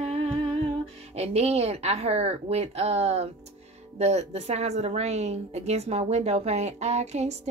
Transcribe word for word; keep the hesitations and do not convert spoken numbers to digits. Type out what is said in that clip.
And then I heard with um the, the sounds of the rain against my window pane, I can't stand.